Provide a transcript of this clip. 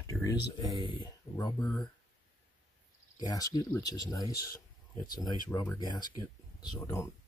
There is a rubber gasket, which is nice. It's a nice rubber gasket, so don't